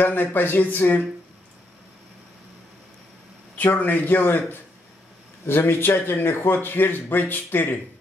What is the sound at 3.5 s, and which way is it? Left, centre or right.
Speech, left.